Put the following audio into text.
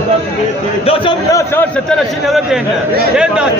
250, 60, 70, 80, 90, 3 10।